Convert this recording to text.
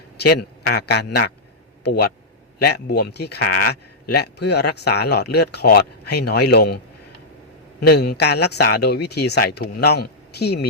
เช่น อาการหนัก ปวด และบวมที่ขา และเพื่อรักษาหลอดเลือดขอดให้น้อยลง 1. การรักษาโดยวิธีใส่ถุงน่องที่มี